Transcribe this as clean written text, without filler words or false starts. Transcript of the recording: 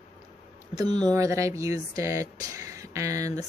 The more that I've used it and the